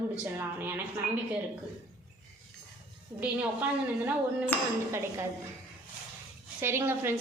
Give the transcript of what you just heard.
கண்டுபிடிச்சிடலாம் அவனை, எனக்கு நம்பிக்கை இருக்குது. இப்படி நீ உட்காந்துருந்தேன்னா ஒன்றுமே வந்து கிடைக்காது. சரிங்க ஃப்ரெண்ட்ஸ்.